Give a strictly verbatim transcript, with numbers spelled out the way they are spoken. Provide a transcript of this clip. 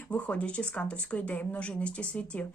Виходячи з кантовської ідеї множинності світів.